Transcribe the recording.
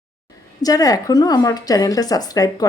যারা এখনও আমার চ্যানেলটা সাবস্ক্রাইব